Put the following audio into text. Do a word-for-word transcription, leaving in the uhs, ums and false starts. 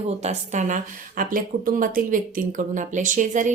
होत असताना आपल्या कुटुंबातील व्यक्तींकडून, आपल्या शेजारी.